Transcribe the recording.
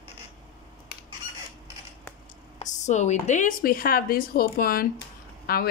So with this, we have this open and